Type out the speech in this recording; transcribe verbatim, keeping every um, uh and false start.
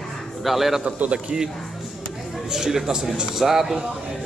A galera tá toda aqui. O chiller tá sanitizado.